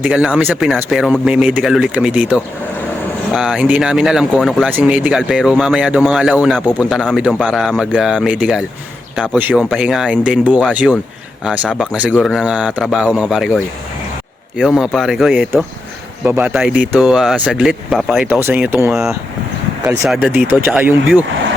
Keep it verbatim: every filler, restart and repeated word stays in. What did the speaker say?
Medical na kami sa Pinas pero magme-medical ulit kami dito. Ah, hindi namin alam kung anong klaseng medical pero mamaya doon mga alauna pupunta na kami doon para mag-medical. Tapos yung pahinga and then bukas yun. Ah, sabak na siguro ng ah, trabaho mga pare ko. Yo mga pare ko, ito. Baba tayo dito ah, saglit. Papakita ko sa inyo itong ah, kalsada dito tsaka yung view.